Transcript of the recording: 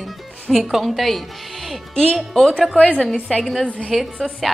Me conta aí. E outra coisa, me segue nas redes sociais.